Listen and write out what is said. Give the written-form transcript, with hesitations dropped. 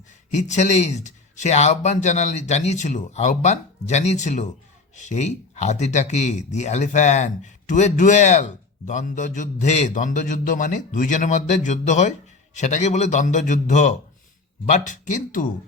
হি challenged, সে আহ্বান জানিয়েছিল সেই হাতিটাকে, the elephant, to a duel, দ্বন্দ্বযুদ্ধে। দ্বন্দ্বযুদ্ধ মানে দুইজনের মধ্যে যুদ্ধ হয়, সেটাকে বলে দ্বন্দ্বযুদ্ধ। বাট, কিন্তু।